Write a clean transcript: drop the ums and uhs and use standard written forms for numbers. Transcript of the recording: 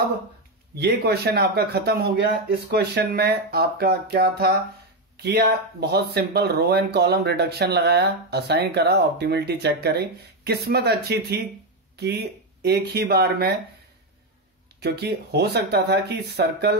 अब ये क्वेश्चन आपका खत्म हो गया। इस क्वेश्चन में आपका क्या था, किया बहुत simple, row and column reduction लगाया, असाइन करा, ऑप्टिमलिटी चेक करी। किस्मत अच्छी थी कि एक ही बार में, क्योंकि हो सकता था कि सर्कल